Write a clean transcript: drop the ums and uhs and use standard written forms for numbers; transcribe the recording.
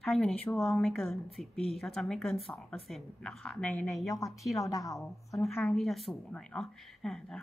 ถ้าอยู่ในช่วงไม่เกิน 4 ปีก็จะไม่เกิน 2%นะคะในยอดที่เราดาวค่อนข้างที่จะสูงหน่อยเนาะ